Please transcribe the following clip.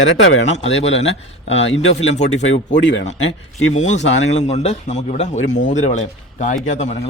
ചിരട്ട വേണം, അതേപോലെ തന്നെ ഇൻഡോഫിലം 45 പൊടി വേണം. ഈ മൂന്ന് സാധനങ്ങളും കൊണ്ട് നമുക്കിവിടെ ഒരു മോതിര വളയം കായ്ക്കാത്ത മരങ്ങൾ.